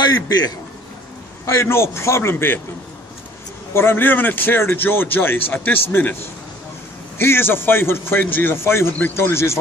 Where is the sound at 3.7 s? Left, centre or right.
Left.